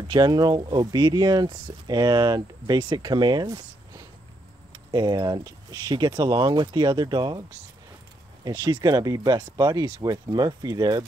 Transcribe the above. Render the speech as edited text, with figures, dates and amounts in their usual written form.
General obedience and basic commands. And she gets along with the other dogs. And she's going to be best buddies with Murphy there.